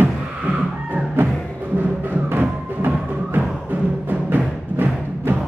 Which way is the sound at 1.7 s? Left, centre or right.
Right.